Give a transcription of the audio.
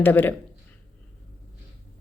Thiruvananthapuram.